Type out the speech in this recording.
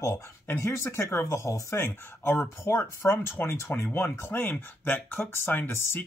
And here's the kicker of the whole thing. A report from 2021 claimed that Cook signed a secret